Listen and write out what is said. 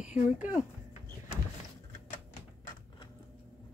Here we go.